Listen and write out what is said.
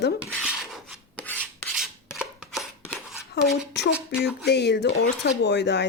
Havuç çok büyük değildi, orta boydaydı.